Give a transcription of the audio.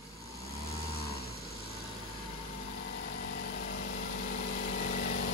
(no speech)